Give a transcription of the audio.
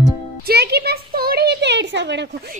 जो कि बस थोड़ी ही देर सब्र रखो।